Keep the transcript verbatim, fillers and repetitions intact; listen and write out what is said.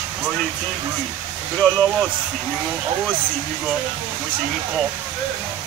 Bó ṣe tí ń lù ní torí ọlọ́wọ́ òsì ni wọ́n, ọwọ́ òsì mi gan mo ṣe ń kọ́.